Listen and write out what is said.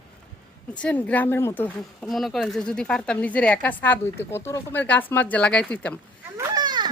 বুঝছেন, গ্রামের মতো মনে করেন যে যদি পারতাম নিজের একা ছাদ হইতে কত রকমের গাছ মাছ যে লাগাই তুইতাম।